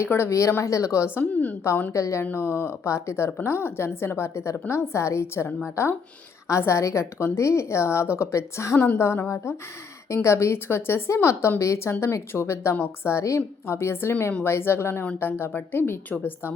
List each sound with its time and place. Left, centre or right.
0.0 s a woman's voice: left
1.2 s a woman's voice: left
1.9 s a woman's voice: left
2.3 s a woman's voice: left
16.0 s a woman's voice: left